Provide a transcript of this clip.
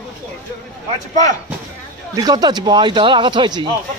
来100。你阁倒一半，伊就好，阁退钱。